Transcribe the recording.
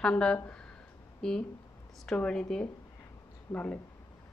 ঠান্ডা স্ট্রবেরি দিয়ে ভালো।